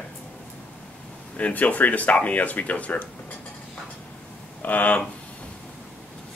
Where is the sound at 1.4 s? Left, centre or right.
Left.